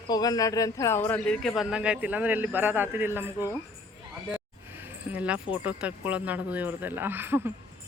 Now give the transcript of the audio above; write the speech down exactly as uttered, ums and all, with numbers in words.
ಹೋಗೋಣ ನಡ್ರಿ ಅಂತ ಹೇಳಿ ಅವ್ರು ಅಂದಿದ್ದಕ್ಕೆ ಬಂದಂಗೆ ಆಯ್ತಿಲ್ಲ ಅಂದ್ರೆ ಎಲ್ಲಿ ಬರೋದು ಆತಿದಿಲ್ಲ ನಮಗೂ. ಎಲ್ಲ ಫೋಟೋ ತೆಗ್ಕೊಳ್ಳೋದು ನಡೆದು ಇವ್ರದ್ದೆಲ್ಲ.